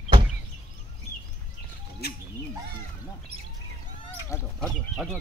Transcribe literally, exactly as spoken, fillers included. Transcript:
जमीन नहीं है ना। हटो हटो हटो।